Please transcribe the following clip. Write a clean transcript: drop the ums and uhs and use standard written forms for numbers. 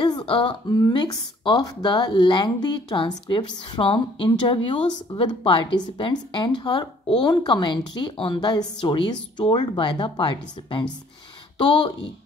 Is a mix of the lengthy transcripts from interviews with participants and her own commentary on the stories told by the participants. तो